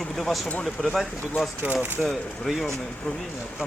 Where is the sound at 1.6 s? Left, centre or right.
Right.